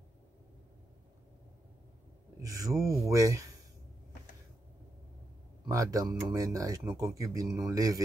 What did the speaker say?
Jou ou wè madanm nou, mennaj nou, konkibin nou leve.